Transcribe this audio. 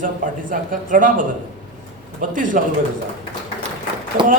पाठीचा अख्खा कणा बदलला, 32 लाख रुपये खर्च आला. तर मला.